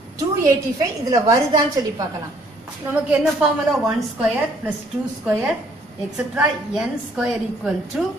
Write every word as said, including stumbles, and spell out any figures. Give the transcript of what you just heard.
Two eighty five இதில் வருதான்னு சொல்லி பார்க்கலாம். நமக்கு என்ன formula? One square plus two square etcetera n square equal to.